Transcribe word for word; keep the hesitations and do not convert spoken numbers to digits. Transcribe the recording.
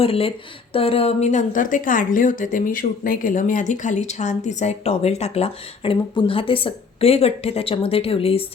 भरलेत. तर मी नंतर ते काढले होते, ते मी शूट नाही केलं. मी आधी खाली छान तिचा एक टॉवेल टाकला आणि मग पुन्हा ते सगळे गठ्ठे त्याच्यामध्ये ठेवले.